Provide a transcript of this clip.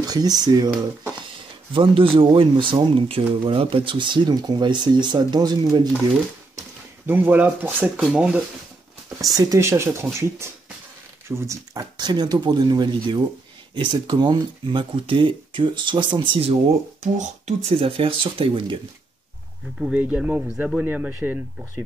Prix, c'est 22 € il me semble, donc voilà, pas de souci. Donc on va essayer ça dans une nouvelle vidéo. Donc voilà pour cette commande, c'était Chacha38. Je vous dis à très bientôt pour de nouvelles vidéos. Et cette commande m'a coûté que 66 € pour toutes ces affaires sur Taiwan Gun. Vous pouvez également vous abonner à ma chaîne pour suivre.